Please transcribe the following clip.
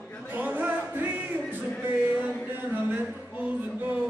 All her dreams are made and I let those go.